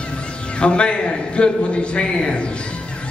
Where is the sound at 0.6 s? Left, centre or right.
Left.